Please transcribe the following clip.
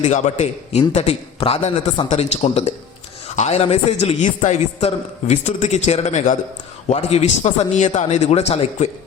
కాబట్టి ఇంతటి ప్రాధాన్యత సంతరించుకుంటుంది. ఆయన మెసేజ్లు ఈ స్థాయి విస్తృతికి చేరడమే కాదు, వాటికి విశ్వసనీయత అనేది కూడా చాలా ఎక్కువే.